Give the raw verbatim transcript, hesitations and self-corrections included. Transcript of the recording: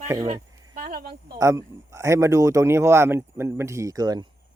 ป้าระวังตก อ่ะให้มาดูตรงนี้เพราะว่ามันมันมันถี่เกิน